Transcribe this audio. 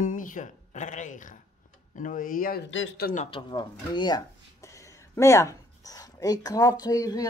Miserregen. En dan word je juist des te natter van. Ja. Maar ja, ik had hier